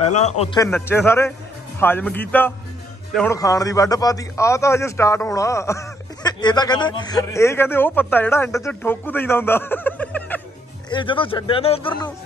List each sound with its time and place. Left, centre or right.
0.0 s a man's voice: centre
0.7 s a man's voice: centre